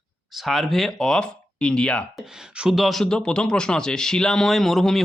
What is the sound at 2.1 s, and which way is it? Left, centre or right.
Speech, centre.